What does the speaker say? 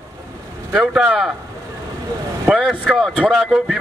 एउटा वयस्क छोराको।